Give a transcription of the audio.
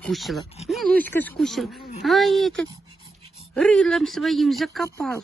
Скушала. Милуська скушала. А этот рылом своим закопал.